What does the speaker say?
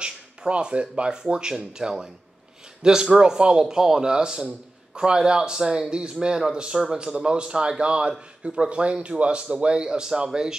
Profit by fortune telling. This girl followed Paul and us and cried out, saying, "These men are the servants of the Most High God who proclaim to us the way of salvation."